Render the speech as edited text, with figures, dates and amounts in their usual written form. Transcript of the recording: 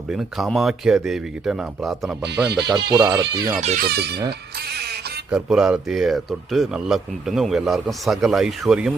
அப்படின்னு காமாக்கியா தேவி கிட்ட நான் பிரார்த்தனை பண்ணுறேன். இந்த கற்பூர ஆரத்தியும் அப்படியே தொட்டுக்குங்க. கற்பூர ஆரத்தியை தொட்டு நல்லா கும்பிட்டுங்க. உங்கள் எல்லாருக்கும் சகல ஐஸ்வர்யம்.